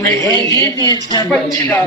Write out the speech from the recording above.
Maybe.